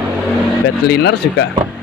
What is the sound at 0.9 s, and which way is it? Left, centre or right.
Speech, left.